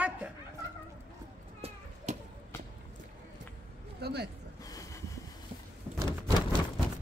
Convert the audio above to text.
Domestos.